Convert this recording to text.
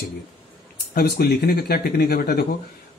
चलिए अब इसको लिखने का क्या टेक्निक है बेटा, देखो।